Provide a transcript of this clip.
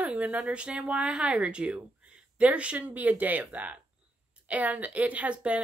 Don't even understand why I hired you. There shouldn't be a day of that. And it has been